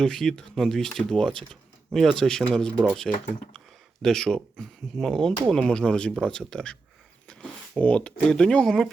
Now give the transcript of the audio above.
Вхід на 220. Ну, я це ще не розбирався, як він дещо монтовано, можна розібратися теж. От. І до нього ми